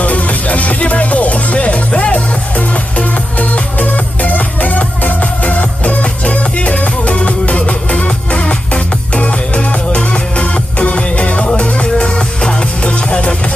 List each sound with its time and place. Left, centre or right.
0.0 s music: left